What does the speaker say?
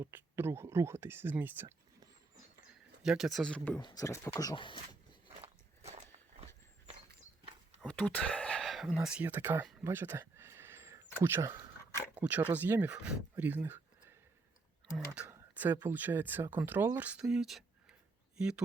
От рухатись з місця. Як я це зробив? Зараз покажу. Отут в нас є така, бачите, куча роз'ємів різних. От. Це, виходить, контролер стоїть. І тут.